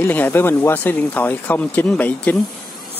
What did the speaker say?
Liên hệ với mình qua số điện thoại 0979.